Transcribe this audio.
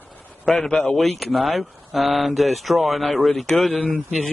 Round about a week now, and it's drying out really good, and as